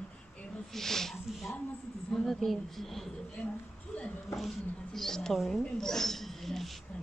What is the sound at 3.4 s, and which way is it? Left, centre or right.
Speech, left.